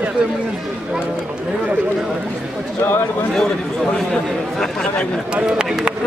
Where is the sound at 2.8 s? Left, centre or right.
Left.